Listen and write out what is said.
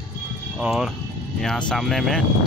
और यहाँ सामने में।